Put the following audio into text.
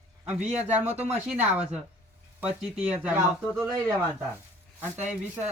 આમ 20,000માં તો મશીન આવે છે, 25-30 હજારમાં. આવતો તો લઈ લેવાના તાર. અને તમે 20.